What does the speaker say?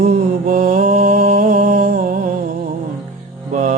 ভুবন।